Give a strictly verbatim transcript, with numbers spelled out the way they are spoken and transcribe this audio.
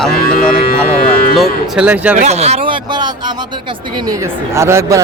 আলহামদুলিল্লাহ অনেক ভালো। লোক ছেলে হিসাবে কেমন? আরো একবার আমাদের কাছ থেকে নিয়ে গেছে। আরো একবার।